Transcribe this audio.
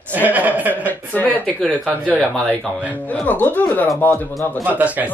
詰めてくる感じよりはまだいいかもね。でも5ドルならまあでもなんかまあ確かに。